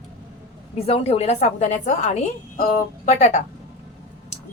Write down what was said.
भिजवून ठेवलेला साबुदाण्याचं आणि बटाटा.